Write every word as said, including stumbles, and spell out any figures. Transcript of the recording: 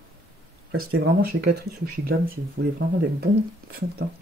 Restez vraiment chez Catrice ou chez Glam si vous voulez vraiment des bons fonds de teint.